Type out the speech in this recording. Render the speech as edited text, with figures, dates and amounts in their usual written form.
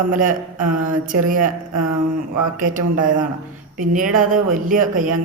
തമ്മിൽ ചെറിയ വാക്കേറ്റമുണ്ടായതാണ്. പിന്നീടത് വലിയ.